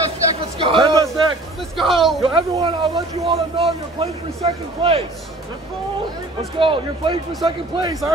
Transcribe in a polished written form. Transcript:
Let's go! Let's go! Yo, everyone, I'll let you all know you're playing for second place. Let's go! You're playing for second place.